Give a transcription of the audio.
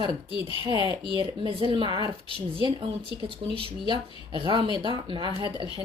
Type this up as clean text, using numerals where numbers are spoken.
متردد، حائر، مازال ما عارفكش مزيان، او انت كتكوني شوية غامضة مع هاد.